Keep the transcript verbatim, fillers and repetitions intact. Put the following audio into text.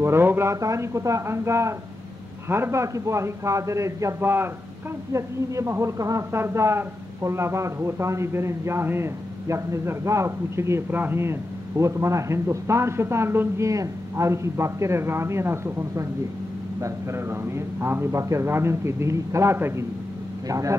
رو براتانی کتا انگار، ہر با کی بواہی قادر جبار، کنت یتیمی محل کہاں سردار، کل آباد ہوتانی برن جاہیں، یک نظرگاہ کوچگے پراہیں، ہوت منا ہندوستان شتان لنجین، آروچی بکر رامین سخن سنجین۔ بکر رامین؟ ہاں، بکر رامین کہ دہلی کلاتا گری۔ چاکر۔